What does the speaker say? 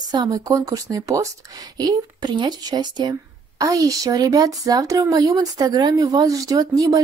Самый конкурсный пост и принять участие. А еще, ребят, завтра в моем инстаграме вас ждет небольшой